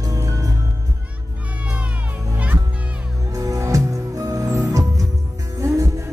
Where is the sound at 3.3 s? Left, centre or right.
Right.